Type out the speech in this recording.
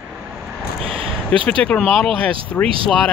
This particular model has three slide